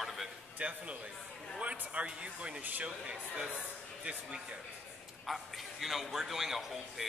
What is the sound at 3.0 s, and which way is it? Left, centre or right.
Speech, centre.